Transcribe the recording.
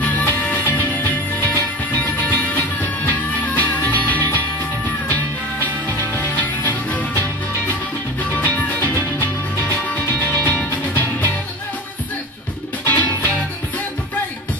Illinois Central and Southern Central Freight.